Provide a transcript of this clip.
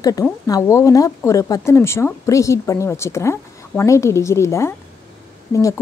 இருக்கட்டும், நான் ஓவனை ஒரு 10 நிமிஷம் ப்ரீ ஹீட் பண்ணி வச்சுக்கிறேன் 180 டிகிரியில். நீங்கள்.